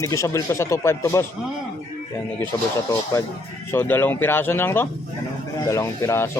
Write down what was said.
Negotiable pa sa 2.5 to, boss. Yan, negotiable sa 2.5. So, dalawang piraso na lang to? Dalawang piraso.